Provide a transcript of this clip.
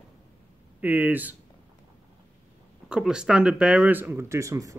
is a couple of standard bearers. I'm going to do some